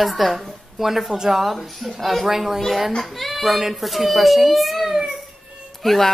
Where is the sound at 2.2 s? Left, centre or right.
Centre.